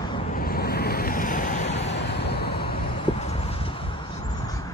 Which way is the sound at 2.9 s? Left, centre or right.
Centre.